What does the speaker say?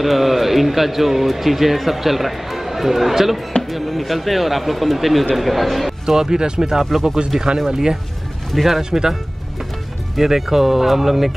इनका जो चीज़ें हैं सब चल रहा है। तो चलो अभी हम लोग निकलते हैं और आप लोग को मिलते हैं म्यूजियम के पास। तो अभी रश्मिता आप लोग को कुछ दिखाने वाली है। दिखा रश्मिता, ये देखो हम लोग ने।